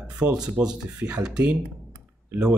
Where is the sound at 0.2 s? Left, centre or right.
Centre.